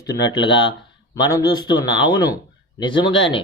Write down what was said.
చేస్తున్నట్లుగా మనం చూస్తున్నాం. అవును, నిజముగానే.